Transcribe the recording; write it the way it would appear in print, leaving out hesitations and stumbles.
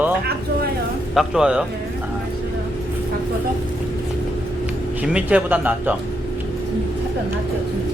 딱 좋아요. 딱 좋아요. 네, 아. 맛있어요. 바꿔도 진미채보단 낫죠? 낫죠, 진짜.